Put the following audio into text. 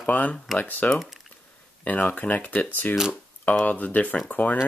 On like so, and I'll connect it to all the different corners.